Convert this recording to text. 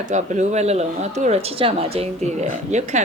သူကဘလို့ပဲလုပ်လို့နော်သူ့တော့ချစ်ကြမှာကျင်းသေးတယ်ရုပ်ခံ။